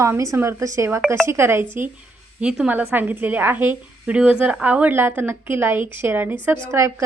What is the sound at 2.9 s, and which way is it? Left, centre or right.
A woman's voice, right.